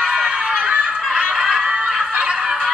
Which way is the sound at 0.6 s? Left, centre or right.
Right.